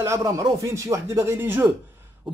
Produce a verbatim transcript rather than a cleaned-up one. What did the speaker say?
الالعاب راه معروفين، شي واحد اللي باغي les jeux.